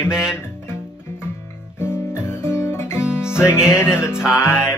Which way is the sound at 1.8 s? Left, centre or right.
Left.